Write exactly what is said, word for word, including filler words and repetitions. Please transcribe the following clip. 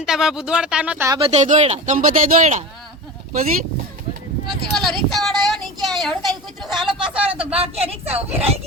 બાપુ દોડતા નહોતા, આ બધા દોડ્યા, તમે બધા દોડ્યા પછી. પછી ઓલો રિક્ષા વાળો આવ્યો ને કે અહીંયા હડકાયું કૂતરું છે, હાલો પાછો વાળો, તો બા કે રિક્ષા ઊભી રહી.